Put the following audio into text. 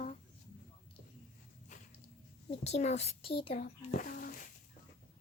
미키마우스 티 들어갑니다.